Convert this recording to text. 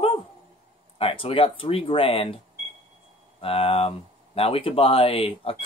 Alright, so we got 3 grand. Now we could buy a